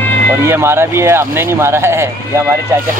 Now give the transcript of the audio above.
और ये मारा भी है, हमने नहीं मारा है, ये हमारे चाचा।